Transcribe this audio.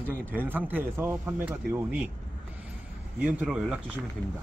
굉장히 된 상태에서 판매가 되어 오니 이엠트럭 연락 주시면 됩니다.